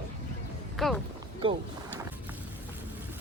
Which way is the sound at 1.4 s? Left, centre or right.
Centre.